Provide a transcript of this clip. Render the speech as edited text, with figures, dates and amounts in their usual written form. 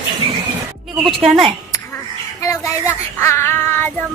को कुछ कहना है? हेलो गाइस, आज हम।